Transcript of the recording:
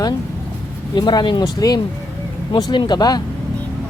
Yung maraming Muslim. Muslim ka ba? Hindi po.